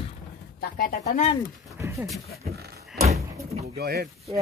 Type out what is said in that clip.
Takay tatanan. Well, go ahead.